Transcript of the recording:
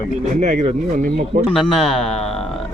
ನಿನ್ನೆ ಆಗಿರೋದು ನೀವು ನಿಮ್ಮ ನನ್ನ.